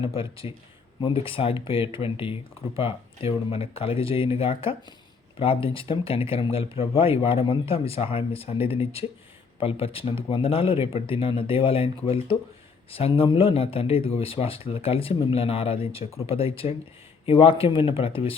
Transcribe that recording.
పరిచి ముందుకు సాగిపోయేటువంటి కృప దేవుడు మనకు కలగజేయునుగాక. ప్రార్థించుదాం. కనికరం గల ప్రభువా, ఈ వారమంతా మీ సహాయం మీ సన్నిధినిచ్చి బలపరిచినందుకు వందనాలు. రేపటి దినాన్న దేవాలయానికి వెళ్తూ సంఘంలో నా తండ్రి ఇదిగో విశ్వాసులతో కలిసి మిమ్మల్ని ఆరాధించే కృప దయచేయండి. ఈ వాక్యం విన్న ప్రతి